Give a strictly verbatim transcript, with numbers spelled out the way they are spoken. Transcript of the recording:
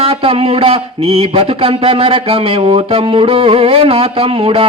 నా తమ్ముడా, నీ బతుకంత నరకమే ఓ తమ్ముడో నా తమ్ముడా.